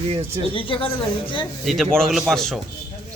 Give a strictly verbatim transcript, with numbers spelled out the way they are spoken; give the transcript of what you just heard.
নিচে কত নিচে? এইটা বড়গুলো পাঁচশো।